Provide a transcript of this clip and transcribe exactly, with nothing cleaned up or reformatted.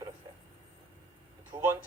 들었어요. 두 번째.